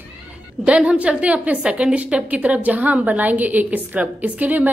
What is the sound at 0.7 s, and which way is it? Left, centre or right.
A woman's voice, right.